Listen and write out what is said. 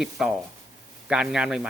ติดต่อ การงานใหม่